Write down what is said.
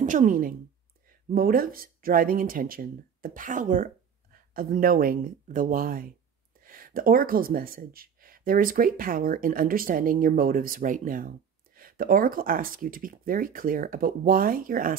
Essential meaning. Motives driving intention. The power of knowing the why. The Oracle's message. There is great power in understanding your motives right now. The Oracle asks you to be very clear about why you're asking.